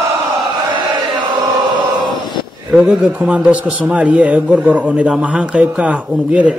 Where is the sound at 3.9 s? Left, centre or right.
Right.